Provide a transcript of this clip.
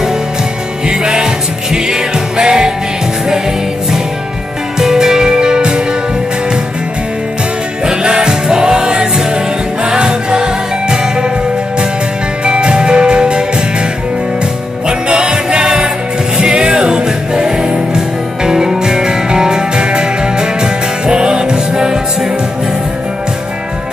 You and tequila made me crazy. But like poison in my blood. One more night could kill me, baby. One was one too many.